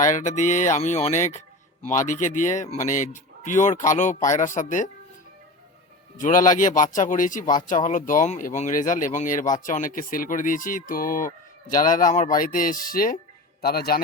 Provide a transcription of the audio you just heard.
পায়রাটা দিয়ে আমি অনেক মাদিকে দিয়ে মানে পিওর কালো পায়রার সাথে জোড়া লাগিয়ে বাচ্চা করিয়েছি, বাচ্চা ভালো দম এবং রেজাল্ট, এবং এর বাচ্চা অনেককে সেল করে দিয়েছি। তো যারা যারা আমার বাড়িতে এসছে তারা জানে।